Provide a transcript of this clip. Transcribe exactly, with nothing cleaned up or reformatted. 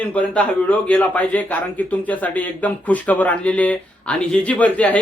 पर्यंत हा व्हिडिओ गेला पाहिजे, कारण की तुमच्यासाठी एकदम खुशखबर आणलेली आहे. आणि ही जी भरती आहे.